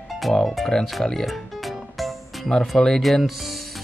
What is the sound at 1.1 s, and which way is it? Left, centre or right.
Music, centre.